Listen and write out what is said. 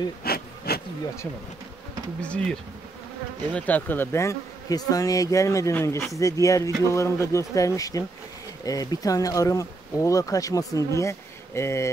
Bir açamadım. Bu bizi yer. Evet arkadaşlar, ben kestaneye gelmeden önce size diğer videolarımda göstermiştim. Bir tane arım oğula kaçmasın diye.